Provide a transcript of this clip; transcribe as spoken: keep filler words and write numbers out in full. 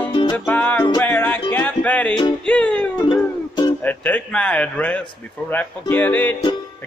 The bar where I get paid. You I take my address before I forget it.